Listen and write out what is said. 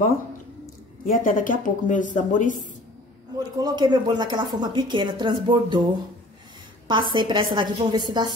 Bom? E até daqui a pouco, meus amores. Amor, coloquei meu bolo naquela forma pequena, transbordou. Passei pra essa daqui, vamos ver se dá.